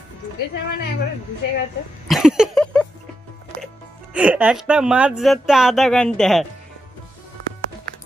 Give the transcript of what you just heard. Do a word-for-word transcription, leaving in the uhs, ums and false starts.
ঢুকেছে মানে একবারে ঢুকে গেছে। একটা মাছ ধরতে আধা ঘন্টা।